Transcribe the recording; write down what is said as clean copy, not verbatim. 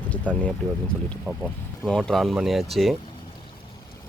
தண்ணி எப்படி வருதுன்னு சொல்லிட்டு பார்ப்போம். மோட்ரு ஆன் பண்ணியாச்சு.